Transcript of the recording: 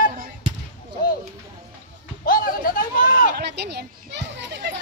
Latihan ya.